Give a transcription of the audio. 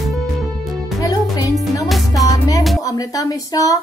Hello friends, नमस्कार। मैं हूं अमृता मिश्रा।